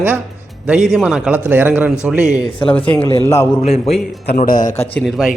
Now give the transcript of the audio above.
தைரியமாக நான் களத்தில் இறங்குறேன்னு சொல்லி சில விஷயங்கள் எல்லா ஊர்களையும் போய் தன்னோட கட்சி நிர்வாகிகள்.